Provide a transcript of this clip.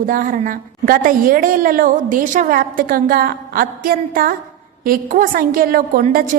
ఉదాహరణ. గత 7 ఏళ్లలో దేశవ్యాప్తంగా అత్యంత ఎక్కువ సంఖ్యలో కొండ.